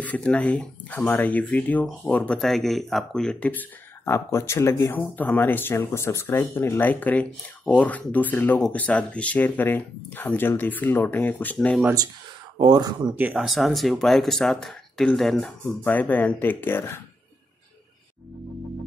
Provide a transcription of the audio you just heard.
इतना ही हमारा ये वीडियो और बताए गए आपको ये टिप्स आपको अच्छे लगे हों तो हमारे इस चैनल को सब्सक्राइब करें, लाइक करें और दूसरे लोगों के साथ भी शेयर करें। हम जल्दी फिर लौटेंगे कुछ नए मर्ज और उनके आसान से उपाय के साथ। Till then bye bye and take care.